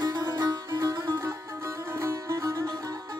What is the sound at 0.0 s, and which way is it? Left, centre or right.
Music, right.